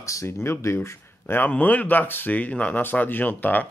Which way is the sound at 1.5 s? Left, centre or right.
Left.